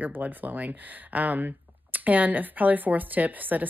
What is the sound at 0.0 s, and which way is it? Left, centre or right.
Speech, right.